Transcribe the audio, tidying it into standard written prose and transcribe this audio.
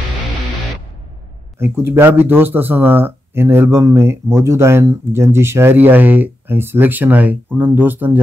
۽ ڪجهه ٻيا به دوست اسان سان هن البم ۾ موجود آهن جن جي شاعري آهي ۽ سليڪشن آهي انهن دوستن جا.